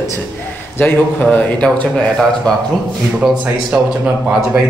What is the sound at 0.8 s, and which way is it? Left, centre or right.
Speech, left.